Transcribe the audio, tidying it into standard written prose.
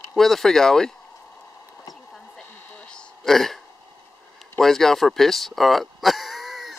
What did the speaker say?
Where the frig are we? Watching sunset in the bush. Wayne's going for a piss. All right.